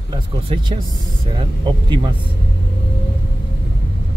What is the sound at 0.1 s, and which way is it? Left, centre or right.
Speech, centre.